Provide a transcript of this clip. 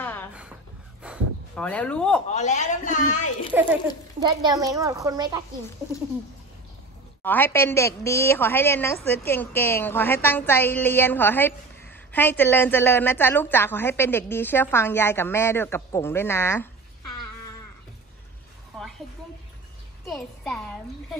พอแล้วลูก พอแล้วน้ำลาย เดี๋ยวเหม็นหมดคนไม่กล้ากิน ขอให้เป็นเด็กดี ขอให้เรียนหนังสือเก่งๆ ขอให้ตั้งใจเรียน ขอให้เจริญเจริญนะจ๊ะลูกจ๋า ขอให้เป็นเด็กดีเชื่อฟังยายกับแม่ด้วยกับกงด้วยนะ ค่ะ ขอให้ได้เกรด 3